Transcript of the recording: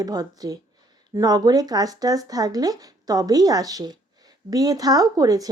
ভদ্রে। নগরে কাজ টাজ থাকলে তবেই আসে। বিয়ে থাও করেছে।